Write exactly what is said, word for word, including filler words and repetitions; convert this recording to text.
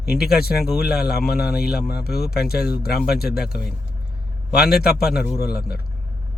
ఇంటికి వచ్చినాక ఊళ్ళో వాళ్ళ అమ్మ నాన్న వీళ్ళ అమ్మ నాన్న పోయి పంచాయతీ గ్రామ పంచాయతీ దాకా పోయింది. వాందే తప్ప అన్నారు ఊరోళ్ళందరూ.